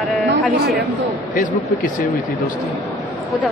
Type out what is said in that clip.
अभिषेक। Facebook पे किससे हुई थी दोस्ती? उद्धव।